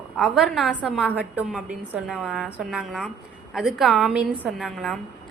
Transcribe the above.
அவர் நாசமாகட்டும் அப்படின்னு சொன்னாங்களாம். அதுக்கு ஆமீன்னு சொன்னாங்களாம்.